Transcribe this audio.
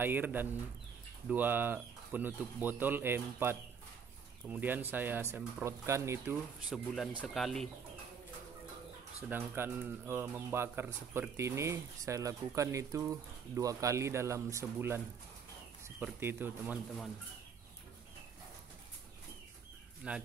Air dan 2 penutup botol E4. Kemudian saya semprotkan itu sebulan sekali. Sedangkan membakar seperti ini saya lakukan itu 2 kali dalam sebulan. Seperti itu teman-teman. Nah,